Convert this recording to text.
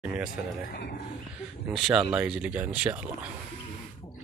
ييسر عليه ان شاء الله، يجي لقاء ان شاء الله.